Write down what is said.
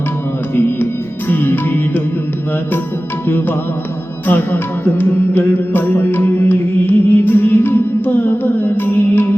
ആദിയും ഇവിടും നകറ്റുവാൻ അർത്തുങ്കൽ പള്ളിയിലിരിപ്പവനേ.